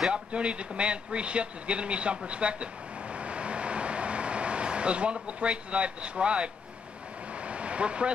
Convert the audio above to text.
The opportunity to command 3 ships has given me some perspective. Those wonderful traits that I've described were present.